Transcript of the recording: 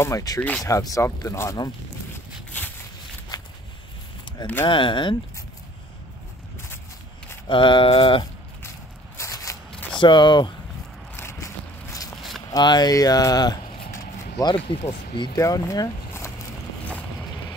All my trees have something on them. And then, so a lot of people speed down here.